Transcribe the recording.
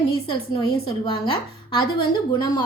Measles நோயும் சொல்லுவாங்க. அது வந்து குணமாகும்.